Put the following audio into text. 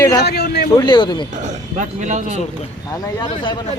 सोडली का तुम्ही? बातमी लावतो. हा, नाही, यादव साहेबांना.